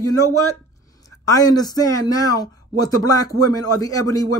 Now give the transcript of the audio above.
You know what? I understand now what the black women or the ebony women.